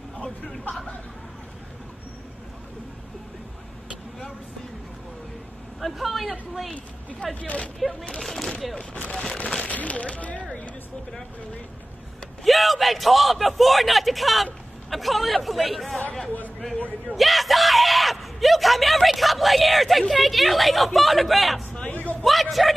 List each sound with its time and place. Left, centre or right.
0.2 s speech: centre
5.8 s speech: centre
6.7 s a woman's voice: left
8.1 s speech: centre
9.7 s speech: left
12.4 s speech: centre
17.1 s speech: centre
21.9 s a sound: left
22.2 s speech: centre